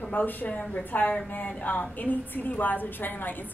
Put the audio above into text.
Promotion, retirement, any TDYs or training like.